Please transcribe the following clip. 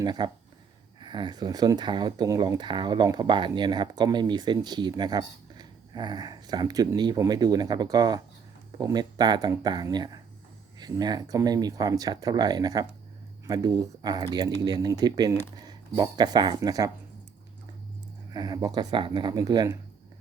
นะครับ ส่วนส้นเท้าตรงรองเท้ารองพระบาทเนี่ยนะครับ ก็ไม่มีเส้นขีดนะครับ สามจุดนี้ผมไม่ดูนะครับ แล้วก็ พวกเม็ดตาต่างๆ เนี่ย เห็นไหมก็ไม่มีความชัดเท่าไหร่นะครับ มาดูเหรียญอีกเหรียญหนึ่งที่เป็นบล็อกกระสาบนะครับ บล็อกกระสาบนะครับเพื่อนๆ